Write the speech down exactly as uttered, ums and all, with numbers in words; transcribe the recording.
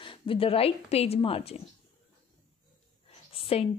with the right page margin. Center.